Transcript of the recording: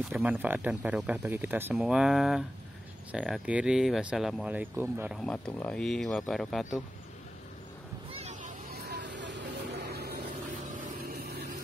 Bermanfaat dan barokah bagi kita semua. Saya akhiri, wassalamualaikum warahmatullahi wabarakatuh.